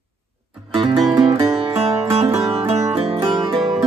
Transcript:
(no speech)